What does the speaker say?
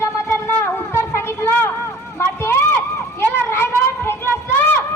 मातांना उत्तर सांगितलं, माते, याला रायगडात फेकलं असतं.